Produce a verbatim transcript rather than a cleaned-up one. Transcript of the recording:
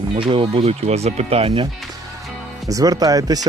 Можливо, будуть у вас запитання. Звертайтеся.